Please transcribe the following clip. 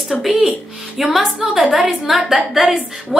To be. You must know that that is not that is.